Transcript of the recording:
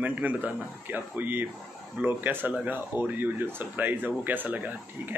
Comment में बताना कि आपको ये ब्लॉग कैसा लगा और ये जो सरप्राइज़ है वो कैसा लगा, ठीक है।